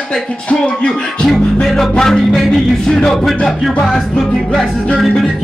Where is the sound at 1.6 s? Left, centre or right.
Centre.